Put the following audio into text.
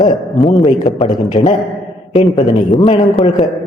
முன்வைக்கப்படுகின்றன என்பதனையும் மனம் கொள்க.